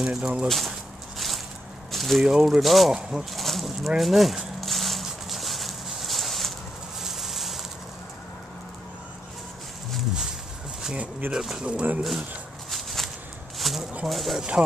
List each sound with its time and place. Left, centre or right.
0.0 s speech: centre
0.5 s a sound: centre
2.2 s speech: centre
2.6 s speech: centre
3.3 s speech: centre
3.9 s a sound: centre
11.0 s speech: right
11.3 s speech: centre
12.7 s a sound: centre
14.0 s speech: centre